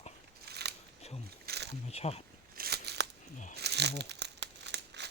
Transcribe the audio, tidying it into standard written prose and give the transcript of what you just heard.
ชมธรรมชาติ โอ้